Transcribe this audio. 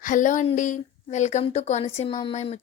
Hello అండి, welcome to Konaseema అమ్మాయి.